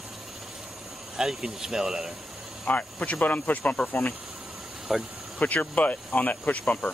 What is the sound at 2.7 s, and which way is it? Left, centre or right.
Speech, left.